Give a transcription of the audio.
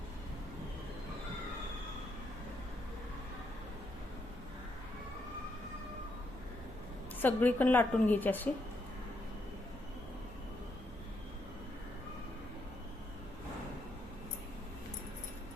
सगळीकडे लाटून घ्यायची अशी.